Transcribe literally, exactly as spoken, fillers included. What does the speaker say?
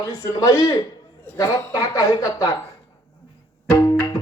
सुनबाई, घरात ताक आहे का ताक?